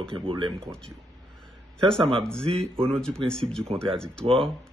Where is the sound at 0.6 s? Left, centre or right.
Centre.